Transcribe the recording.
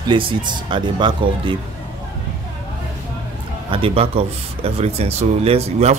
Place it at the back of everything. So we have.